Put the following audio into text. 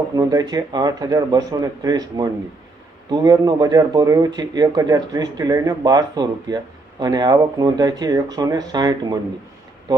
નોંધાઈ છે 8230 મણની. તુવેરનો બજાર ભાવ રહ્યો છે 1030થી લઈને 1200 રૂપિયા અને આવક નોંધાઈ છે 160 મણની. તો.